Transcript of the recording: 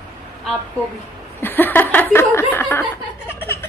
आपको भी।